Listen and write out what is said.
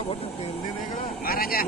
Maharaja.